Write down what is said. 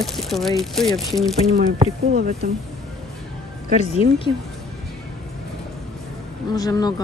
Пластиковое яйцо, я вообще не понимаю прикола в этом. Корзинки. Уже много.